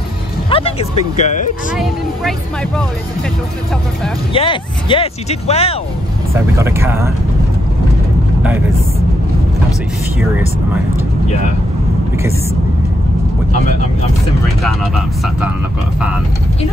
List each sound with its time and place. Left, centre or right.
0.5 s speech: centre
4.3 s speech: centre
6.3 s speech: centre
8.4 s speech: centre
14.6 s speech: centre